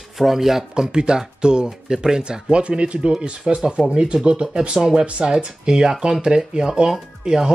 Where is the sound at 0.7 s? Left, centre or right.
Centre.